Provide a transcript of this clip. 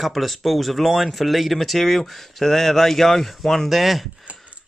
couple of spools of line for leader material. So there they go, one there.